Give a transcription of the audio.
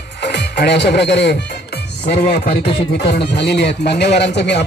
आणि अशा प्रकारे सर्व पारितोषिक वितरण झालेली आहेत. मान्यवरांचं मी.